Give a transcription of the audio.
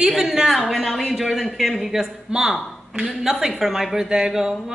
Even now, when Ali and Jordan came, he goes, "Mom, nothing for my birthday." I go,